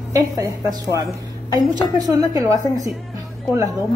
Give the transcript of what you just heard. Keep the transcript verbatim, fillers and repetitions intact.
Esta ya está suave. Hay muchas personas que lo hacen así, con las dos.